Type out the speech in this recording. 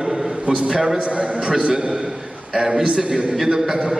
Whose parents are in prison, and we said we have to give them better.